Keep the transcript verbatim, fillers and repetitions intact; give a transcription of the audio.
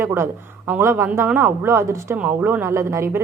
கூடாது. அவங்களாம் வந்தாங்கன்னா அவ்வளோ அதிர்ஷ்டம், அவ்வளோ நல்லது. நிறைய பேர்.